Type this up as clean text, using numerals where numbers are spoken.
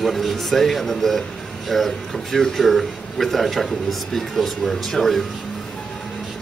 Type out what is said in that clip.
Want to say, and then the computer with the eye tracker will speak those words for you.